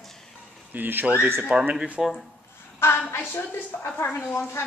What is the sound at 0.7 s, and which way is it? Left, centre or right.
Speech, right.